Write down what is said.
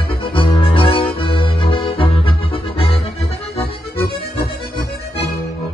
(no speech)